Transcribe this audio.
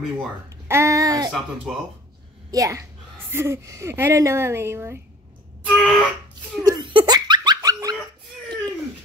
Many more? I stopped on 12? Yeah. I don't know how many more.